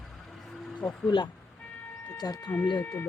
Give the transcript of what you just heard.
फुला त्याच्यावर थांबले होते.